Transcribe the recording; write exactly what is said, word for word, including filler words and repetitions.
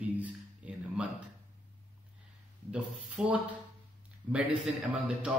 In a month. The fourth medicine among the top